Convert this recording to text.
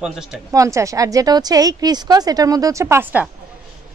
50 টাকা। 50। আর যেটা হচ্ছে এই ক্রিসকস, এটার মধ্যে হচ্ছে 5টা।